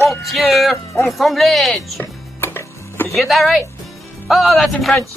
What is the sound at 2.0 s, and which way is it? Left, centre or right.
Music, left.